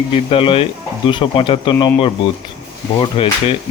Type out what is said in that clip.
বিদ্যালয়ে 275 নম্বর booth vote হয়েছে।